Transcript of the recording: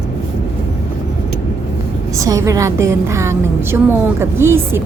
ใช้เวลาเดินทาง 1 ชั่วโมงกับ 20